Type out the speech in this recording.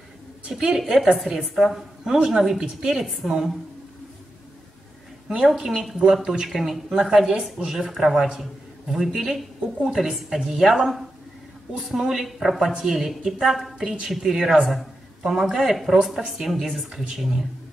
Теперь это средство нужно выпить перед сном мелкими глоточками, находясь уже в кровати. Выпили, укутались одеялом, уснули, пропотели. И так 3-4 раза. Помогает просто всем без исключения.